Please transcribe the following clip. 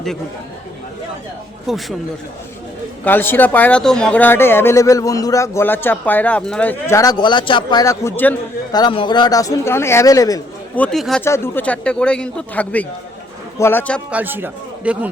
দেখুন খুব সুন্দর কালশিরা পায়রা তো মগরাহাটে অ্যাভেলেবেল বন্ধুরা। গলার চাপ পায়রা, আপনারা যারা গলার চাপ পায়রা খুঁজছেন তারা মগরাহাট আসুন, কারণ অ্যাভেলেবেল প্রতি খাঁচায় দুটো চারটে করে কিন্তু থাকবেই গলা চাপ কালশিরা। দেখুন।